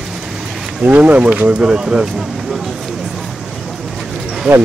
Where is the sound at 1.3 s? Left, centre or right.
Right.